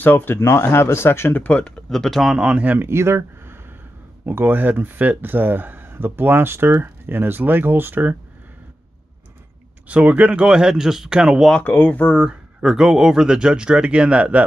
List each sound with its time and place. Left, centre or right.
0.0 s speech: left
0.4 s speech: left
1.3 s speech: left
1.9 s speech: centre
2.3 s speech: right
2.8 s speech: right
4.3 s speech: right
9.8 s speech: right
11.6 s speech: left
12.3 s speech: centre